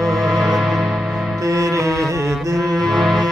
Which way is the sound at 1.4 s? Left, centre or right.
Right.